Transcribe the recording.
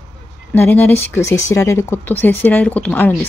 慣れ慣れしく接せられることもあるんです。